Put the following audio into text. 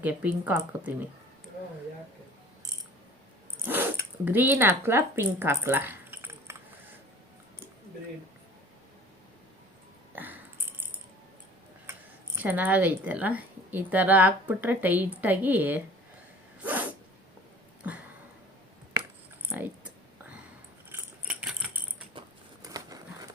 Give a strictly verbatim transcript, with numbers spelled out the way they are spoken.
Pink ಹಾಕೋತೀನಿ. ಯಾಕೆ? Green ಹಾಕ್ಲಾ, pink ಹಾಕ್ಲಾ? Green. ಚೆನ್ನಾಗೈತಲ್ಲ? ಈ ಥರ ಹಾಕ್ಬಿಟ್ರೆ ಟೈಟಾಗಿ ಆಯಿತು.